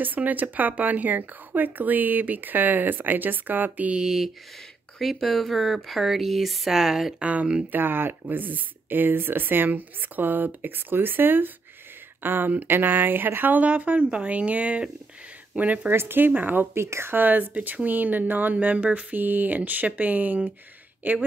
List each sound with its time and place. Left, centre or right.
0.0 s speech: right
4.0 s speech: centre
5.0 s speech: centre
7.2 s speech: right
7.7 s speech: right
15.9 s speech: right
16.3 s speech: right
16.7 s speech: right
17.2 s speech: right
19.1 s speech: right